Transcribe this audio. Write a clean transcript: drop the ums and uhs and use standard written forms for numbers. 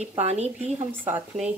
पानी भी हम साथ में।